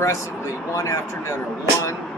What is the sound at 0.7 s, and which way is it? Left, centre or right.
Speech, left.